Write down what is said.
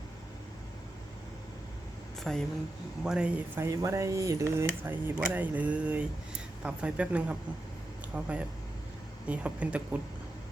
ไฟมันบ่ได้ไฟบ่ได้เลย ไฟบ่ได้เลย ปรับไฟแป๊บนึงครับ ขอไฟ นี่ครับเป็นตะกรุด